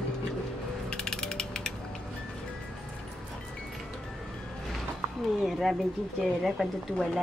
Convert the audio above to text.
Mira, bellillera, cuando tú.